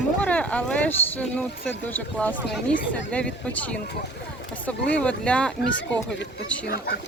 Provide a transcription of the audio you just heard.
Море, але ж, ну, це дуже класне місце для відпочинку, особливо для міського відпочинку.